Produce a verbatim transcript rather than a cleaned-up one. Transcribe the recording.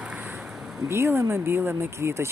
Білими-білими квіточками.